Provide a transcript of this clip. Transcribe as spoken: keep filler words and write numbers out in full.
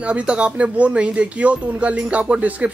अभी तक आपने वो नहीं देखी हो तो उनका लिंक आपको डिस्क्रिप्शन।